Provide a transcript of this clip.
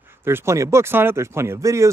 There's plenty of books on it. There's plenty of videos.